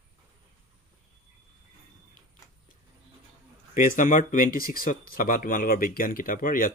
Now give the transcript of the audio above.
Page number 26ত চাবা তোমালোকৰ বিজ্ঞান কিতাপৰ। ইয়াত।